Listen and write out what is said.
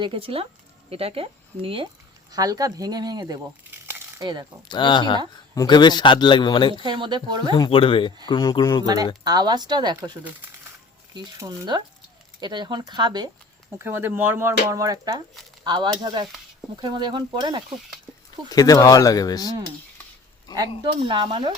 রেখেছিলাম, এটাকে নিয়ে হালকা ভেঙে ভেঙে দেবো। এই দেখো, বেশি না, মুখে বেশ স্বাদ লাগবে, মানে মুখের মধ্যে পড়বে, পড়বে, কুড়মুড় কুড়মুড় মানে করবে। আওয়াজটা দেখো শুধু কি সুন্দর। এটা যখন খাবে মুখের মধ্যে মরমর মরমর একটা আওয়াজ হবে, আর মুখের মধ্যে যখন পড়ে না খুব খুব খেতে ভালো লাগে বেশ। একদম নামানোর।